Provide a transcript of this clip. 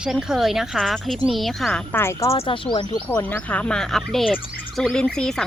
เช่นเคยนะคะ คลิปนี้ค่ะต่ายก็จะชวนทุกคนนะคะมาอัปเดตจุลินทรีย์สัง